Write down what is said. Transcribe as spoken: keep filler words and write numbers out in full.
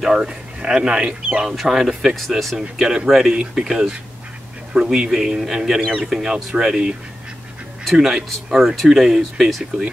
Dark at night while I'm trying to fix this and get it ready because we're leaving and getting everything else ready two nights or two days basically.